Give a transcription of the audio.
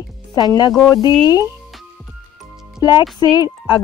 ಸಣ್ಣ ಗೋಧಿ, ಫ್ಲ್ಯಾಕ್ಸೀಡ್.